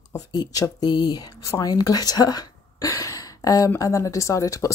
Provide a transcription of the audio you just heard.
of each of the fine glitter. And then I decided to put